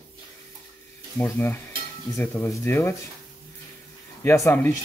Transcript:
Можно из этого сделать. Я сам лично.